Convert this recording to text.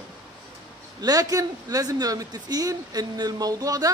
لكن لازم نبقى متفقين ان الموضوع ده.